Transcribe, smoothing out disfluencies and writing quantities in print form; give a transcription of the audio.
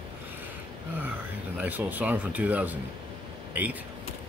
Here's a nice little song from 2008.